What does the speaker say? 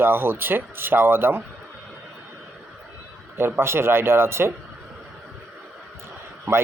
হচ্ছে চাওয়া দাম। এর পাশে রাইডার আছে।